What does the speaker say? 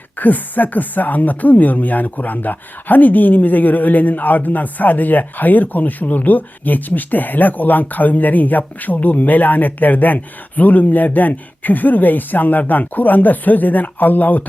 Kıssa kıssa anlatılmıyor mu yani Kur'an'da? Hani dinimize göre ölenin ardından sadece hayır konuşulurdu? Geçmişte helak olan kavimlerin yapmış olduğu melanetlerden, zulümlerden, küfür ve isyanlardan Kur'an'da söz eden Allahu